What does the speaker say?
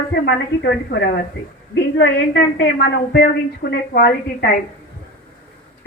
మనకి 24 అవర్స్. దీంట్లో ఏంటంటే మనం ఉపయోగించుకునే క్వాలిటీ టైం.